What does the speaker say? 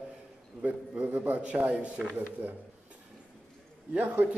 вибачаюся за це. Я хотів.